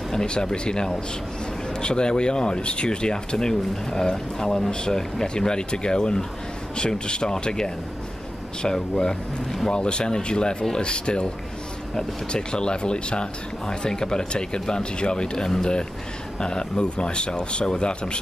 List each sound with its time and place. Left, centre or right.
0.3 s speech: left
9.7 s speech: left